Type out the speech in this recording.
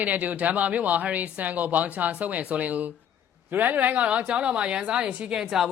နဲ့အတူဒန်မာမြို့မှာဟယ်ရီဆန်ကိုဘောင်ချာဆုပ်မဲ့ဆိုလင်ဦးလူတိုင်းလူတိုင်းကတော့ကျောင်းတော်မှာရန်စားရင်ရှိခဲ့ကြ။